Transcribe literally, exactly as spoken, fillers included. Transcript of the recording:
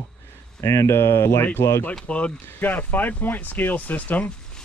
And a light, light plug. Light plug. Got a five point scale system.